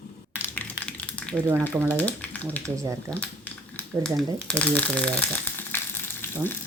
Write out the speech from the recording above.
ഒരു ഉണക്കമുളക് മുറിച്ച് ചേർക്കാം. ഒരു തണ്ട് കരിവേപ്പില ചേർക്കാം. അപ്പം.